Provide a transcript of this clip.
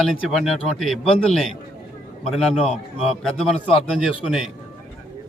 నుంచి పడినటువంటి ఇబ్బందుల్ని మరి నన్ను పెద్ద మనసు అర్థం చేసుకుని.